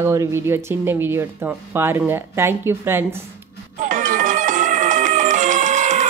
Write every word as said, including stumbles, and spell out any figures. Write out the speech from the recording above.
ஒரு வீடியோ, சின்ன வீடியோ எடுத்தோம் பாருங்கள். Thank you friends.